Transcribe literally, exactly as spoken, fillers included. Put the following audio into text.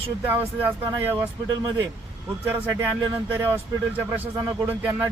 शुद्ध अवस्थेत असताना या हॉस्पिटलमध्ये उपचारासाठी आणल्यानंतर या हॉस्पिटलच्या प्रशासनाकडून त्यांना.